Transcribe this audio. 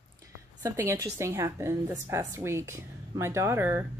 Something interesting happened this past week. My daughter